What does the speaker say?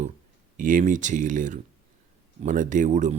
ఏమీ చేయలేరు. మన దేవుడు.